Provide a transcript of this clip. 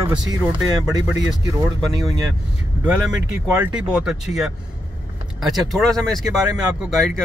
वसी रोडें हैं, बड़ी बड़ी इसकी रोड बनी हुई हैं, डेवलपमेंट की क्वालिटी बहुत अच्छी है। अच्छा, थोड़ा सा मैं इसके बारे में आपको गाइड कर।